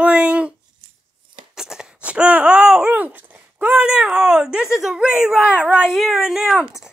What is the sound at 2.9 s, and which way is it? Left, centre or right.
Speech, right.